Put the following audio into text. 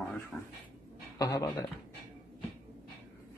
Ice cream. Oh, how about that?